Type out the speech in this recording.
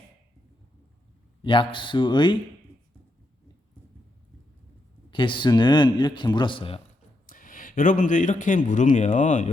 약수의 개수는 이렇게 물었어요. 여러분들 이렇게 물으면.